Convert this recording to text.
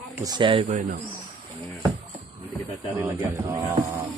Siapa ini? Nanti kita cari lagi.